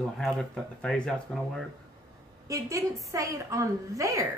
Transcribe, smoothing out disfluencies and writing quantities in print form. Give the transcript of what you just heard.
On how the phase out's going to work? It didn't say it on there.